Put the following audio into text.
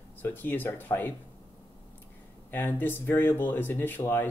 So T is our type. And this variable is initialized.